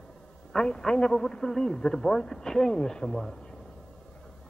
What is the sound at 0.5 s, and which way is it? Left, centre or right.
Speech, centre.